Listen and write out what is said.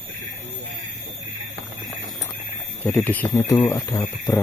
Jadi di sini tuh ada beberapa.